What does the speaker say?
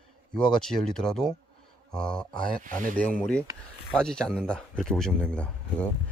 이와 같이 열리더라도 안에 내용물이 빠지지 않는다, 그렇게 보시면 됩니다. 그래서.